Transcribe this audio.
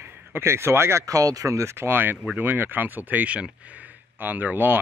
Okay, so I got called from this client. We're doing a consultation on their lawn.